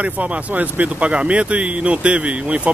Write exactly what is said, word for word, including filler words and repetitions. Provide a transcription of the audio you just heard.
Informação a respeito do pagamento e não teve uma informação.